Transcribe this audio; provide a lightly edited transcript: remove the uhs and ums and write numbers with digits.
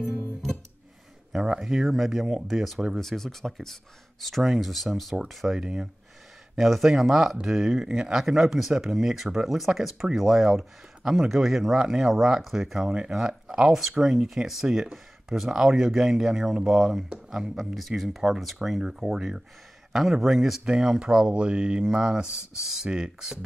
Now right here, maybe I want this, whatever this is. Looks like it's strings of some sort to fade in. Now the thing I might do, I can open this up in a mixer, but it looks like it's pretty loud. I'm going to go ahead and right now right click on it, and off screen you can't see it, but there's an audio gain down here on the bottom. I'm just using part of the screen to record here. I'm going to bring this down probably -6.